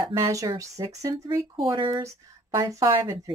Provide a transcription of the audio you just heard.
Measure 6 3/4 by 5 3.